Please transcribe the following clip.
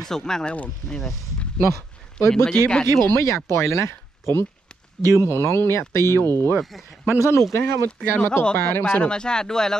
สุขมากเลยครับผมนี่เลย เนาะเอ้ยเมื่อกี้ผมไม่อยากปล่อยเลยนะผม ยืมของน้องเนี่ยตีโอ้โหแบบมันสนุกนะครับมันการมาตกปลาเนี่ยมันสนุก ธรรมชาติด้วยแล้ว